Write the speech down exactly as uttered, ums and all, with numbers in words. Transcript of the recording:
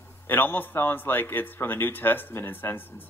It almost sounds like it's from the New Testament in sense.